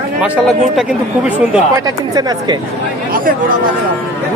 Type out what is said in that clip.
মাশাআল্লাহ, গরুটা কিন্তু খুবই সুন্দর। কয়টা কিনছেন আজকে?